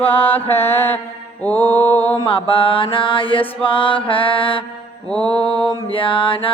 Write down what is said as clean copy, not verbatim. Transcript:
स्वाहा। ॐ अपानाय स्वाहा। ॐ व्यानाय।